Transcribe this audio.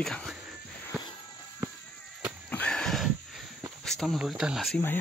Estamos ahorita en la cima ya.